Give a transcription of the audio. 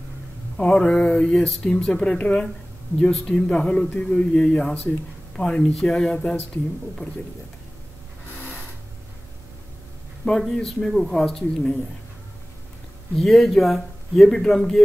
और ये steam separator है, जो स्टीम दाखिल होती है तो ये यहाँ से पानी नीचे आ जाता है, स्टीम ऊपर चली जाती है। बाकी इसमें कोई ख़ास चीज़ नहीं है। ये जो है ये भी ड्रम की।